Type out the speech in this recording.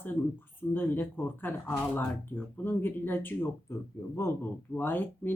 Uykusunda bile korkar ağlar diyor. Bunun bir ilacı yoktur diyor. Bol bol dua etmeli.